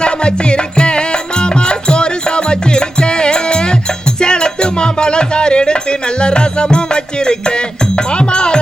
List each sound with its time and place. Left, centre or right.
0.0 s music: left